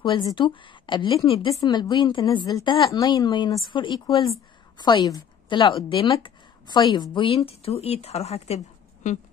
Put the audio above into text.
Equals 2. قابلتني ال decimal point نزلتها، 9 minus 4 equals 5، طلع قدامك 5.28. هروح اكتبها.